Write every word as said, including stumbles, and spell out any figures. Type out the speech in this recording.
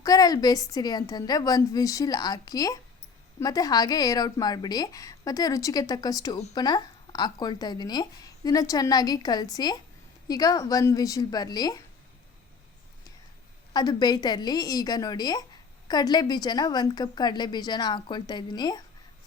ಕುಕ್ಕರಲ್ಲಿ ಬೇಯಿಸ್ತೀರಿ ಅಂತಂದರೆ ಒಂದು ವಿಶಿಲ್ ಹಾಕಿ ಮತ್ತು ಹಾಗೆ ಏರ್ ಔಟ್ ಮಾಡಿಬಿಡಿ. ಮತ್ತು ರುಚಿಗೆ ತಕ್ಕಷ್ಟು ಉಪ್ಪನ್ನ ಹಾಕ್ಕೊಳ್ತಾ ಇದ್ದೀನಿ. ಇದನ್ನು ಚೆನ್ನಾಗಿ ಕಲಸಿ ಈಗ ಒಂದು ವಿಶಿಲ್ ಬರಲಿ, ಅದು ಬೇಯ್ತಾ ಇರಲಿ. ಈಗ ನೋಡಿ, ಕಡಲೆ ಬೀಜನ ಒಂದು ಕಪ್ ಕಡಲೆ ಬೀಜನ ಹಾಕ್ಕೊಳ್ತಾ ಇದ್ದೀನಿ.